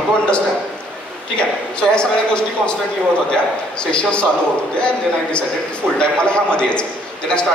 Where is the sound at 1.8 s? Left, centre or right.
Left.